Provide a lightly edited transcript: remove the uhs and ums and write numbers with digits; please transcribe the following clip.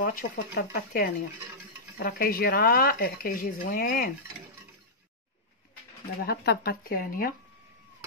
تشوفوا الطبقة الثانية راه كيجي رائع، كيجي زوين. دابا هاد الطبقة الثانية.